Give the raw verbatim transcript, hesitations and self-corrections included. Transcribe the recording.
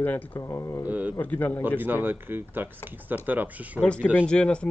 Wydania, tylko oryginalne angielskie. Oryginalne, tak, z Kickstartera przyszło. Polskie będzie następny.